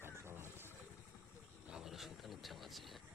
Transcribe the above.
আবারও সুতানির ছাপ আছে।